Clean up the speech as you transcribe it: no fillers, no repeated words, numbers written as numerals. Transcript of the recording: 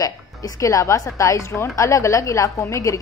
गए। इसके अलावा 27 ड्रोन अलग अलग इलाकों में गिर।